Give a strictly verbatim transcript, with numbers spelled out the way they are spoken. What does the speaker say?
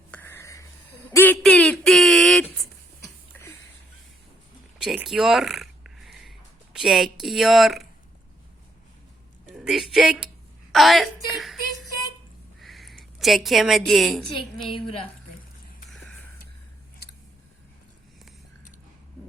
Dit dit dit. Çekiyor. Çekiyor. Düşecek. Ay. Çek, çek. Çekemedin. Çekmeyi bıraktık.